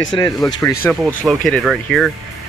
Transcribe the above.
It looks pretty simple. It's located right here.